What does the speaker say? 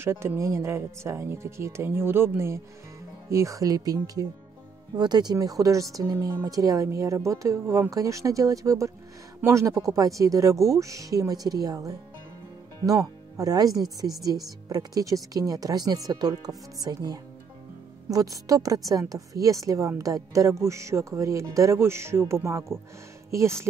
Планшеты мне не нравятся, они какие-то неудобные и хлипенькие. Вот этими художественными материалами я работаю. Вам, конечно, делать выбор. Можно покупать и дорогущие материалы, но разницы здесь практически нет. Разница только в цене. Вот 100%, если вам дать дорогущую акварель, дорогущую бумагу, если